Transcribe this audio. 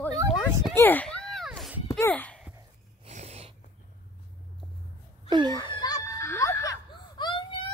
Yeah. Yeah. Yeah.